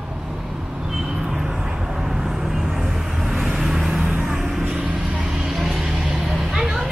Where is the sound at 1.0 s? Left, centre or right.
Centre.